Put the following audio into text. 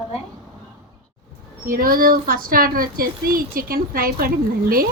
ఈరోజు first order వచ్చేసి chicken fry పడిందండి.